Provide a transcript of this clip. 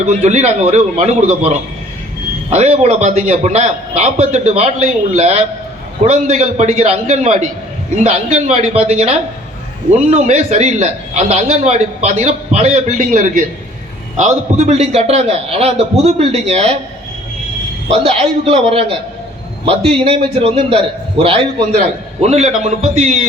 இருக்குன்னு சொல்லி நாங்கள் ஒரு மனு கொடுக்க போகிறோம். அதே போல் பார்த்தீங்க அப்படின்னா 48 வார்டுலையும் உள்ள குழந்தைகள் படிக்கிற அங்கன்வாடி, இந்த அங்கன்வாடி பார்த்தீங்கன்னா ஒன்றுமே சரியில்லை. அந்த அங்கன்வாடி பார்த்தீங்கன்னா பழைய பில்டிங்கில் இருக்குது. அதாவது புது பில்டிங் கட்டுறாங்க. ஆனால் அந்த புது பில்டிங்கை வந்து ஆய்வுக்கெல்லாம் வர்றாங்க. மத்திய இணையமைச்சர் வந்து இருந்தார், ஒரு ஆய்வுக்கு வந்துறாங்க. ஒன்றும் இல்லை, நம்ம 30